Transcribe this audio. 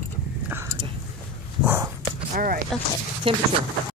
All right. Okay. Temperature.